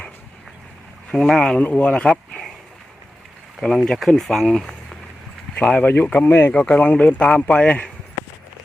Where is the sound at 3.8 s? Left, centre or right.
Centre.